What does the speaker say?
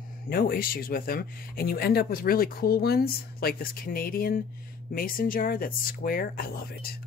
No issues with them. And you end up with really cool ones like this Canadian mason jar that's square. I love it.